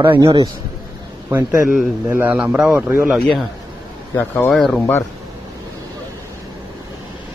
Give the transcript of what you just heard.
Ahora, señores, puente del alambrado Río La Vieja, que acaba de derrumbar.